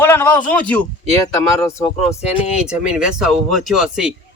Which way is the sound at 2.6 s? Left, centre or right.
Centre.